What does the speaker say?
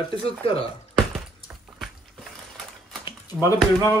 කට්ටි සුත් කරා. බඩ පිරුණා.